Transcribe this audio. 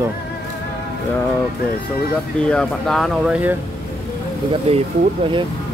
Yeah, okay, so we got the McDonald's right here. We got the food right here.